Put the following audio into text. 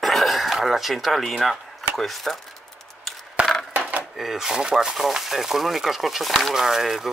Alla centralina questa, sono quattro, ecco, l'unica scocciatura è dove.